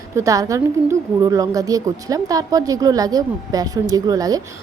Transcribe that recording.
তো তার কারণে কিন্তু গুঁড়ো লঙ্কা দিয়ে করছিলাম। তারপর যেগুলো লাগে বেসন যেগুলো লাগে।